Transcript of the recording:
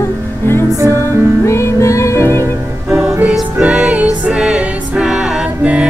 And some remain. All these places had their